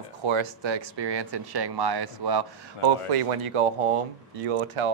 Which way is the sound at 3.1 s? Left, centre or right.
Right.